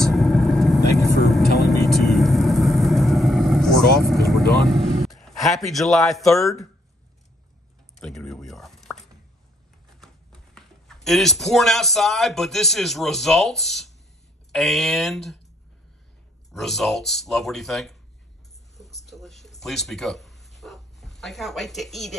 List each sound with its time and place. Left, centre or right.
0.1 s vehicle: centre
5.0 s speech: centre
8.0 s a sound: centre
9.9 s speech: centre
16.5 s speech: centre
19.0 s dog: centre